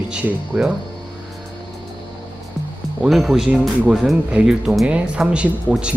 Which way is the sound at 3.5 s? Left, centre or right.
Centre.